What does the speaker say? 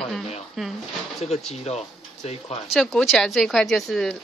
有没有？嗯。这个肌肉这一块，这鼓起来这一块就是。